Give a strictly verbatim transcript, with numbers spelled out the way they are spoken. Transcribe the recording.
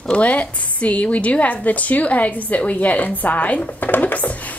Let's see, we do have the two eggs that we get inside. Oops.